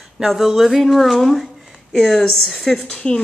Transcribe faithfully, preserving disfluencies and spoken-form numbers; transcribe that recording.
Now the living room is fifteen.